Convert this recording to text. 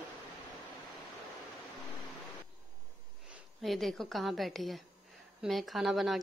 ये देखो कहाँ बैठी है। मैं खाना बना।